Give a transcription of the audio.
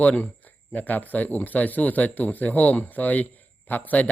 คนนะครับ ซอยอุ้มซอยสู้ซอยตุ่มซอยโฮมซอยผลักซอย